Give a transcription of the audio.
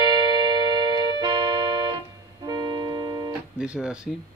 Dice así.